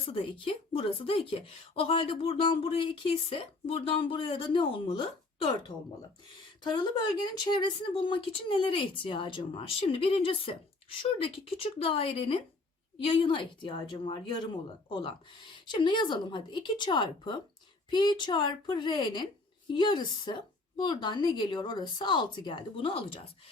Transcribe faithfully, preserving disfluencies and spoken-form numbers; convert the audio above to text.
Da iki, burası da iki. O halde buradan buraya iki ise buradan buraya da ne olmalı? dört olmalı. Taralı bölgenin çevresini bulmak için nelere ihtiyacım var? Şimdi birincisi şuradaki küçük dairenin yayına ihtiyacım var, yarım olan. Şimdi yazalım hadi. iki çarpı pi çarpı r'nin yarısı, buradan ne geliyor orası? altı geldi. Bunu alacağız.